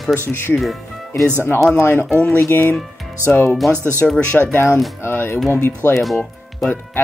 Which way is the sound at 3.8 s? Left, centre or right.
Right.